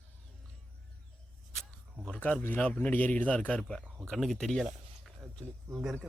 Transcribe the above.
இருக்கார் பார்த்தீங்களா, பின்னாடி ஏறிக்கிட்டு தான் இருக்கார். இப்போ உங்கள் கண்ணுக்கு தெரியலை ஆக்சுவலி. இங்கே இருக்க.